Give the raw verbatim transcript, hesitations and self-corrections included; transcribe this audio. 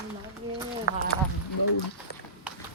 હા, બહુ.